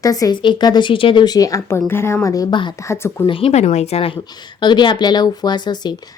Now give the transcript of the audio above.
तसेच एकादशीच्या दिवशी आपण घरामध्ये भात हा चुकूनही बनवायचा नाही. अगदी आपल्याला उपवास असेल.